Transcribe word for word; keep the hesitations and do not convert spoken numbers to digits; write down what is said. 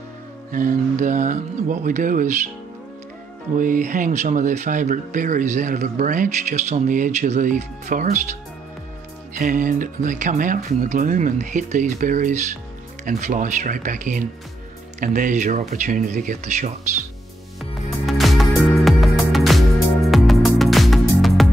And uh, what we do is we hang some of their favourite berries out of a branch just on the edge of the forest, and they come out from the gloom and hit these berries and fly straight back in. And there's your opportunity to get the shots.